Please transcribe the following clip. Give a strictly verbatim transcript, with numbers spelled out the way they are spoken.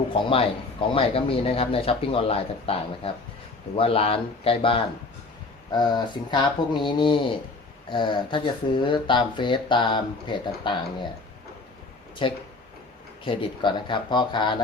ของใหม่ของใหม่ก็มีนะครับในช้อปปิ้งออนไลน์ต่างๆนะครับ หรือว่าร้านใกล้บ้าน สินค้าพวกนี้นี่ ถ้าจะซื้อตามเฟซตามเพจต่างๆเนี่ย เช็ค เครดิตก่อนนะครับพ่อค้า